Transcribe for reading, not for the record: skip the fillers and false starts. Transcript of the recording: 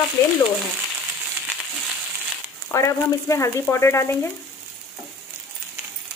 Flame low है। और अब हम इसमें हल्दी पाउडर डालेंगे।